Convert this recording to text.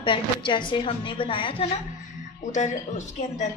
Bed जैसे हमने बनाया था ना उधर उसके अंदर।